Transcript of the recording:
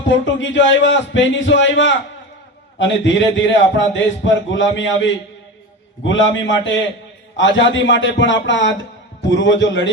પોર્ટુગીઝો આવ્યા, સ્પેનિશો આવ્યા અને ધીરે ધીરે આપણા દેશ પર ગુલામી આવી. ગુલામી માટે, આઝાદી માટે પણ આપણા પૂર્વજો લડી.